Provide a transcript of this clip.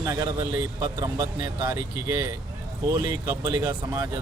ನಗರದಲ್ಲಿ 29ನೇ ತಾರೀಕಿಗೆ ಕೋಲಿ ಕಬ್ಬಲಿಗ ಸಮಾಜದ.